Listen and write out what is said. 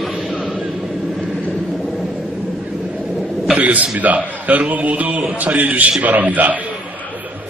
되겠습니다. 여러분 모두 자리해 주시기 바랍니다.